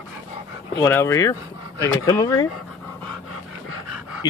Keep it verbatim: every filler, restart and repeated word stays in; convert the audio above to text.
You want over here? Are you gonna come over here? You